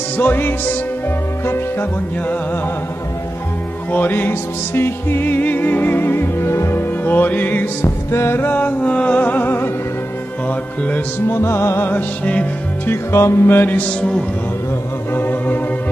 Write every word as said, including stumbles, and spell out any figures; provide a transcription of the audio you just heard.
Ζωής κάποια γωνιά, χωρίς ψυχή, χωρίς φτερά, θα κλαις μονάχη τη χαμένη σου χαρά.